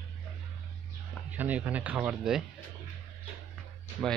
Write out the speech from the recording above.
এখানে ওখানে খাবার দেয়।